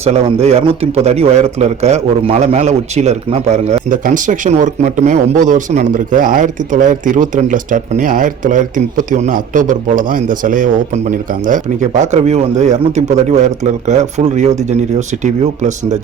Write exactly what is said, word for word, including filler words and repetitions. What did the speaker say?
சிலை வந்து இரநூத்தி முப்பது அடி உயரத்தில் இருக்க ஒரு மலை மேலே உச்சியில் இருக்குன்னா பாருங்க. இந்த கன்ஸ்ட்ரக்ஷன் ஒர்க் மட்டுமே ஒன்பது வருஷம் நடந்திருக்கு. ஆயிரத்தி தொள்ளாயிரத்தி இருபத்தி ரெண்டுல ஸ்டார்ட் பண்ணி ஆயிரத்தி தொள்ளாயிரத்தி முப்பத்தி ஒன்று அக்டோபர் போல தான் இந்த சிலையை ஓப்பன் பண்ணியிருக்காங்க. இப்போ நீங்கள் பார்க்குற வியூ வந்து இரநூத்தி முப்பது அடி உயரத்தில் இருக்க full Rio de Janeiro city view plus இந்த.